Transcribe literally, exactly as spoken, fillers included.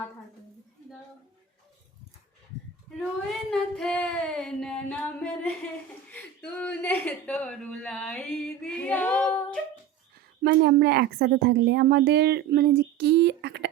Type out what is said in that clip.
रोए न थे नैना मेरे, तूने तो रुलाई दिया। মানে আমরা একসাথে থাকলে আমাদের মানে যে কী একটা।